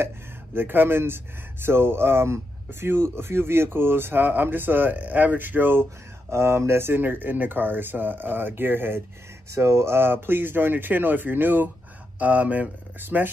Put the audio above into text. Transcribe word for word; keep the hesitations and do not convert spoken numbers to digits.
The Cummins. So um, a few a few vehicles. Uh, I'm just a average Joe um, that's in the in the cars, uh, uh, gearhead. So uh, please join the channel if you're new, um, and smash.